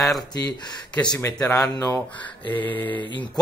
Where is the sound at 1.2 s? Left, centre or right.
Left.